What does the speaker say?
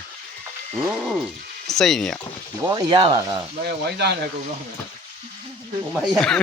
อืม စိတ်နေရ ဒီကောင်ရပါက မဝိုင်းစားနေကုန်တော့မယ် ဟိုမရ။